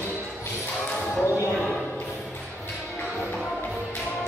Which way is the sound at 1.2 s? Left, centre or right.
Left.